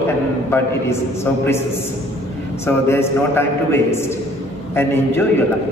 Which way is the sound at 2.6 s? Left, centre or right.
Centre.